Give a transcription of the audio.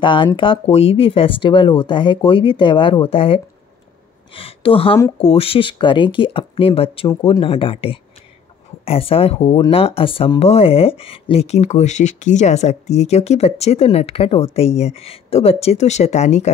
का कोई भी फेस्टिवल होता है, कोई भी त्यौहार होता है, तो हम कोशिश करें कि अपने बच्चों को ना डांटें। ऐसा होना असंभव है, लेकिन कोशिश की जा सकती है, क्योंकि बच्चे तो नटखट होते ही हैं, तो बच्चे तो शैतानी।